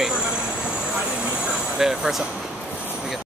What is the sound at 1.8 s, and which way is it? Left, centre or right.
Speech, centre.